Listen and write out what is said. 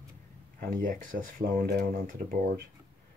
any excess flowing down onto the board.